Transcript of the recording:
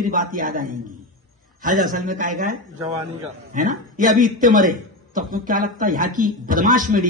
बात याद आएंगी। हज असल में काय काय? जवानी का। है ना? ये अभी इतने मरे तो आपको क्या लगता है यहाँ की बदमाश मीडिया?